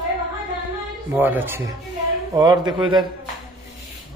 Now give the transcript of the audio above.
बहुत अच्छे। और देखो इधर।